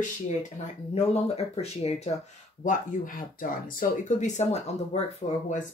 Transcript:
Appreciate and I no longer appreciate what you have done. So it could be someone on the work floor who has